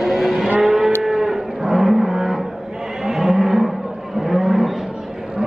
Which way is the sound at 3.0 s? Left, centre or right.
Centre.